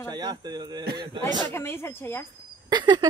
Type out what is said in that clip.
Chayaste, dijo que Ay, ¿por qué me dice el chayaste?